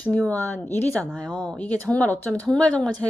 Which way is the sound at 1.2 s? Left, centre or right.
Centre.